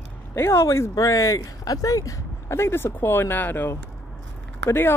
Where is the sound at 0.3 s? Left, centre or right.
Left.